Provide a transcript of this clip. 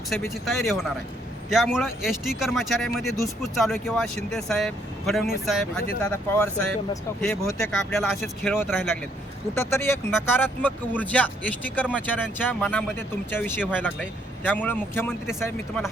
लोकसभेची तयारी होणार आहे. त्यामुळं ST कर्मचाऱ्यामध्ये धुसफूस चालू आहे किंवा शिंदे साहेब, फडणवीस साहेब, अजितदादा पवार साहेब हे बहुतेक आपल्याला असेच खेळवत राहायला लागलेत. कुठंतरी एक नकारात्मक ऊर्जा ST कर्मचाऱ्यांच्या मनामध्ये तुमच्याविषयी व्हायला लागली. त्यामुळं मुख्यमंत्री साहेब, मी तुम्हाला